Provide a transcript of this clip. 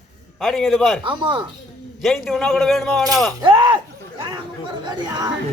அப்படிங்கிறது பார். ஆமா. ஜெயந்தி உன்னா கூட வேணுமா வேணாவா? ஏய், ஏன் அங்க போற வேலையா?